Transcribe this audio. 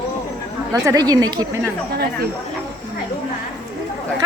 เราจะได้ยินในคลิปไหมนั่น นั่นน่ะสิ